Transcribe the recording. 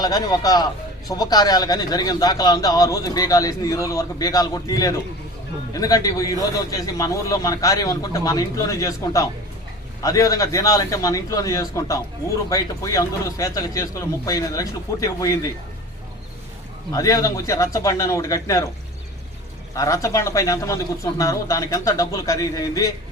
కానీ ఒక శుభకార్యాలు కానీ జరిగిన దాఖలా ఉంది. ఆ రోజు బీగాలు వేసింది, ఈ రోజు వరకు బీగాలు కూడా తీయలేదు. ఎందుకంటే ఈ రోజు వచ్చేసి మన ఊర్లో మన కార్యం అనుకుంటే మన ఇంట్లోనే చేసుకుంటాం. అదేవిధంగా దినాలంటే మన ఇంట్లోనే చేసుకుంటాం. ఊరు బయట పోయి అందరూ స్వేచ్ఛగా చేసుకోవాలి. 38 లక్షలు పూర్తిగా పోయింది. అదేవిధంగా వచ్చి రచ్చబండ అని ఒకటి కట్టినారు. ఆ రచ్చబండ పైన ఎంతమంది కూర్చుంటున్నారు, దానికి ఎంత డబ్బులు ఖరీదైంది.